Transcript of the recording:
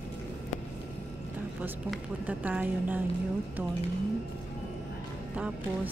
Tapos pupunta tayo ng Newton. Tapos